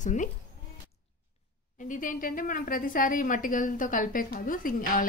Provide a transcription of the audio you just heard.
వస్తుంది. అండ్ ఇదేంటంటే మనం ప్రతిసారి మట్టి గాజులతో కలిపే కాదు,